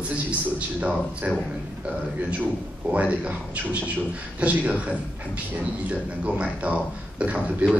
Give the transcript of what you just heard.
自己所知道，在我们援助国外的一个好处是说，它是一个很便宜的，能够买到 accountability。